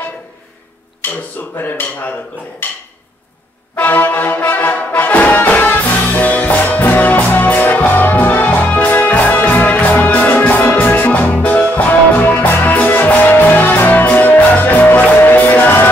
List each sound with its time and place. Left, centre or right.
1.0 s a sound: left
1.6 s speech: left
3.7 s brass instrument: left